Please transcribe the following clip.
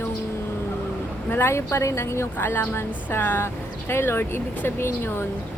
Malayo pa rin ang iyong kaalaman sa kay Lord, ibig sabihin yun,